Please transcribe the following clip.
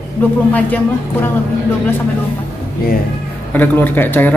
24 jam lah, kurang lebih 12 sampai 24. Iya. Ada keluar kayak cairan.